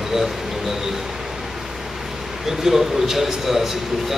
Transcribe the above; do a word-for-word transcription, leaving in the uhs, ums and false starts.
Verdad, don Daniel. Yo quiero aprovechar esta circunstancia.